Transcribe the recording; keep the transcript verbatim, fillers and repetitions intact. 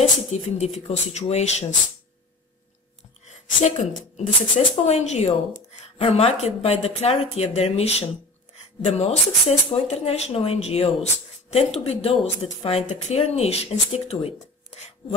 Sensitive in difficult situations. Second, the successful N G O are marked by the clarity of their mission. The most successful international N G Os tend to be those that find a clear niche and stick to it.